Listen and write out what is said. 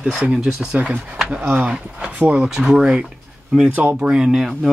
This thing in just a second. The floor looks great. I mean, it's all brand new. No